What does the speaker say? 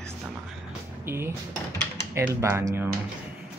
Está mal. Y el baño.